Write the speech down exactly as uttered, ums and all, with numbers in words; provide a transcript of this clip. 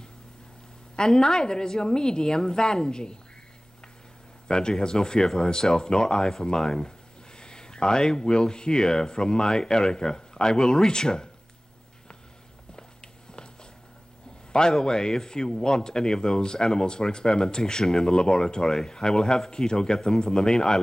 And neither is your medium, Vangie. Vangie has no fear for herself, nor I for mine. I will hear from my Erica. I will reach her. By the way, if you want any of those animals for experimentation in the laboratory, I will have Quito get them from the main island.